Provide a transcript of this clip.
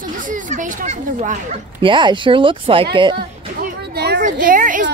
So this is based off of the ride. Yeah, it sure looks like it. Over there is